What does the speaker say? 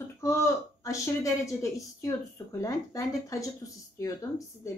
Tutku aşırı derecede istiyordu sukulent. Ben de tacitus istiyordum. Siz de